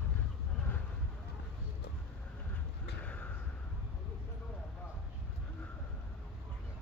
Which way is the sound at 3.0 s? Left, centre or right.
Centre.